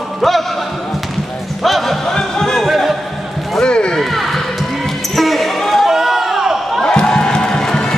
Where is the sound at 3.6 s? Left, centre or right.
Centre.